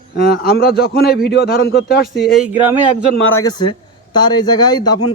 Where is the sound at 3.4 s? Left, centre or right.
Centre.